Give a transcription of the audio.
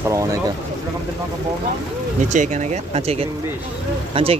Assalomu alaykum. Necha ekan aka? Qancha ekan? Qancha?